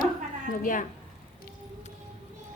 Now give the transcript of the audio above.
นกย่าง